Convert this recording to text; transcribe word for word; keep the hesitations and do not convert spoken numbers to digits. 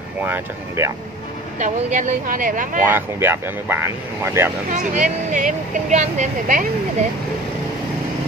Hoa chắc không đẹp. Chậu gia ly hoa đẹp lắm á. Hoa không đẹp em mới bán, hoa đẹp em mới giữ. Em em kinh doanh thì em phải bán chứ để.